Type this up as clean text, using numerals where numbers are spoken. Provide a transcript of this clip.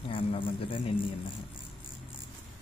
งานเรามันจะได้เนียนๆนะฮะ